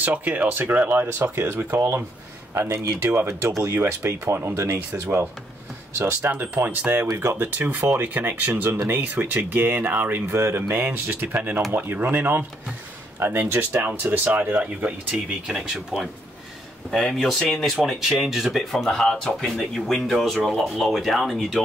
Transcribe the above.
Socket or cigarette lighter socket as we call them, and then you do have a double USB point underneath as well. So standard points there. We've got the 240 connections underneath, which again are inverter mains, just depending on what you're running on. And then just down to the side of that, you've got your TV connection point. You'll see in this one it changes a bit from the hardtop in that your windows are a lot lower down and you don't